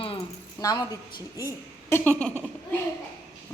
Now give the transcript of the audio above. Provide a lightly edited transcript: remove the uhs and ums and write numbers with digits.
নামও দিচ্ছি। এই।